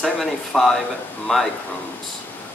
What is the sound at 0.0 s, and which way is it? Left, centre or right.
Speech, centre.